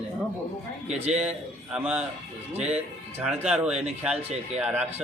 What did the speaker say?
કે જે આમાં જે જાણકાર હોય એને ખ્યાલ છે કે આ રાક્ષસ.